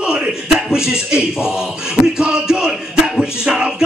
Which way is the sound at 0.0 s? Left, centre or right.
Centre.